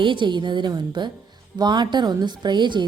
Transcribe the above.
ചെയ്യുന്നതിന് മുൻപ് വാട്ടർ ഒന്ന് സ്പ്രേ ചെയ്ത്.